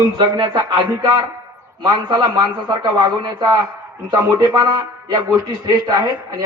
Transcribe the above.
जगण्याचा अधिकार, माणसाला माणसासारखा वागवण्याचा तुमचा मोठेपणा, या गोष्टी श्रेष्ठ आहेत. आणि